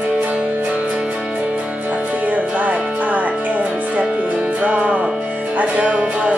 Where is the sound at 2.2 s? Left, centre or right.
Right.